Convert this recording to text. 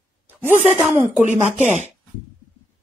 Vous êtes dans mon collimateur.